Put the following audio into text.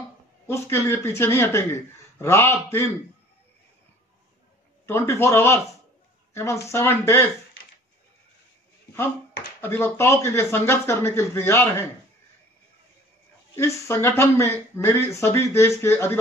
उसके लिए पीछे नहीं हटेंगे। रात दिन 24 आवर्स एवं 7 डेज हम अधिवक्ताओं के लिए संघर्ष करने के लिए तैयार हैं। इस संगठन में मेरी सभी देश के अधिवक्ता।